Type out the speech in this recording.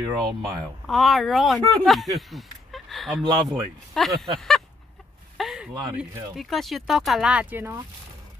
Year old male. Ah, Ron. I'm lovely. Bloody hell. Because you talk a lot.